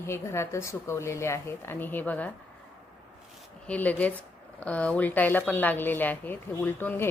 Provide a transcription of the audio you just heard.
हे घरातच सुकवलेले आहेत आणि हे बघा, हे लगेच उलटायला पण लागलेले आहेत. हे उलटून घ्यायचे.